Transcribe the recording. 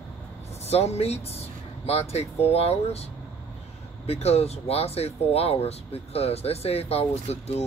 Some meats might take 4 hours. Because why I say 4 hours? Because let's say if I was to do